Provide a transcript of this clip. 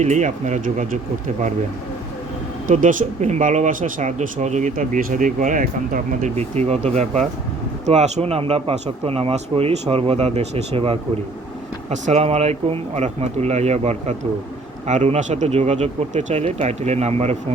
চাইলেই আপনারা যোগাযোগ করতে পারবেন। তো দর্শক, প্রেম, ভালোবাসা, সাহায্য, সহযোগিতা, বিয়ে শাদী করা একান্ত আপনাদের ব্যক্তিগত ব্যাপার। তো আসুন আমরা পাঁচ ওয়াক্ত নামাজ পড়ি, সর্বদা দেশের সেবা করি। আসসালামু আলাইকুম আ রহমতুল্লাহি বারকাতু। আর ওনার সাথে যোগাযোগ করতে চাইলে টাইটেলের নাম্বারে ফোন।